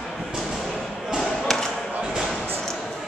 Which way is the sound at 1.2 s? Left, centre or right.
Centre.